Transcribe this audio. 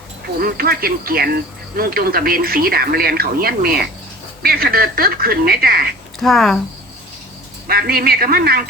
ผมทั่วเกียนเกียนๆนุ่งโจงกระเบนสีดำแลนเขาเฮียนแม่ แม่เสดิร์ดตึ๊บขึ้นแม่จ้า ค่ะ บาดนี้แม่ก็มานั่ง